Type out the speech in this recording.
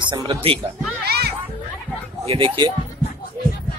समृद्धि का। ये देखिए।